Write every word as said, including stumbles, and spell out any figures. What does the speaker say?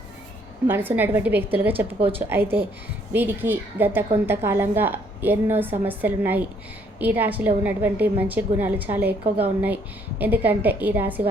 మనసున్నటువంటి వ్యక్తులుగా చెప్పుకోవచ్చు. అయితే వీరికి గత కొంతకాలంగా ఎన్నో సమస్యలున్నాయి. ఈ రాశిలో ఉన్నటువంటి మంచి గుణాలు చాలా ఎక్కువగా ఉన్నాయి. ఎందుకంటే ఈ రాశి.